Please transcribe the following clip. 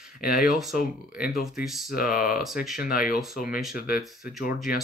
And I also, end of this section, I also mentioned that the Georgian